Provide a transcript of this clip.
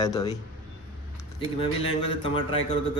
તો એક નવી લેંગ્વેજ તમારે ટ્રાય કરો તો.